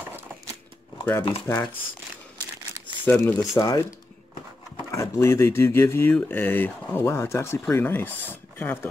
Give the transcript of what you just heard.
Grab these packs, set them to the side. I believe they do give you a, oh wow, it's actually pretty nice. You kind of have to